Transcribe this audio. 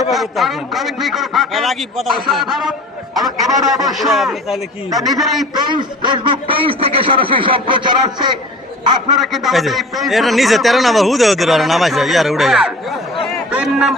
দারুণ কমেন্ট্রি করে থাকেন। রাকিব কথা বলছে। অসাধারণ। এবং এবার অবশ্য আপনি চাইলে কি? তার নিজের এই page, Facebook page থেকে সরাসরি সম্প্রচার আসছে। আপনারা কিন্তু আমাদের এই পেজ এটা নিচে 13 নম্বর হুদে হুদে নামাইছে ইয়ার উড়াইয়া। 3 নম্বর।